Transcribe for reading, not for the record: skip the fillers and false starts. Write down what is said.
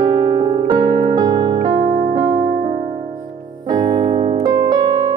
(no speech)